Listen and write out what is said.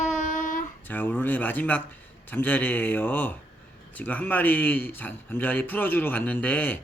자, 오늘의 마지막 잠자리예요. 지금 한 마리 잠자리 풀어주러 갔는데.